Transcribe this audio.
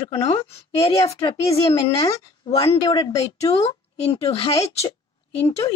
இருக்கணும். Area of trapezium என்ன? 1 divided by 2 into h into.